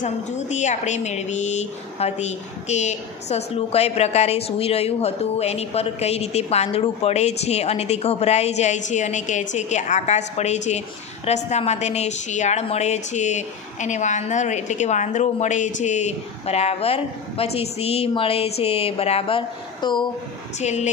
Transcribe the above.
સમજૂતી આપણે મેળવી હતી કે સસલું કઈ પ્રકારે સૂઈ રહ્યું હતું, એની પર કઈ રીતે પાંદડું પડે છે અને તે ગભરાઈ જાય છે અને કહે છે કે આકાશ પડે છે. રસ્તામાં તેને શિયાળ મળે છે, એને વાનર એટલે કે વાંદરો મળે છે, બરાબર? પછી સિંહ મળે છે, બરાબર? તો છેલ્લે.